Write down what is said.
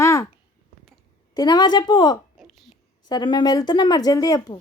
తినవా చెప్పు. సరే మేము వెళ్తున్నాం మరి, జల్దీ చెప్పు.